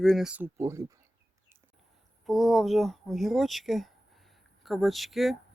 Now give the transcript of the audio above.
Винесу в погріб. Полила вже огірочки, кабачки.